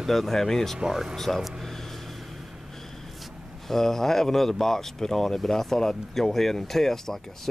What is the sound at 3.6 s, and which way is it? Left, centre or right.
Speech, centre.